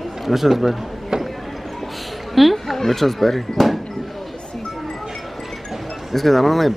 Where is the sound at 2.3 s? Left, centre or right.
Centre.